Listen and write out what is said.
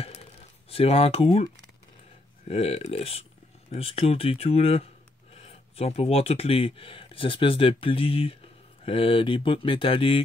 C'est vraiment cool. Le sculpt et tout, là. On peut voir toutes les espèces de plis, les bouts métalliques.